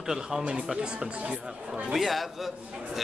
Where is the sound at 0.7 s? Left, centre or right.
Right.